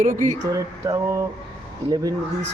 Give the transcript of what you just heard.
কি ভিতরেরটাও 11 বি।